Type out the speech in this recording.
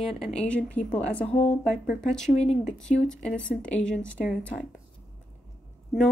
And Asian people as a whole by perpetuating the cute, innocent Asian stereotype. No.